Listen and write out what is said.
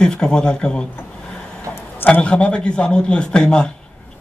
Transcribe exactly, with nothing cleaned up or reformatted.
כבוד על כבוד. המלחמה בגזענות לא הסתיימה.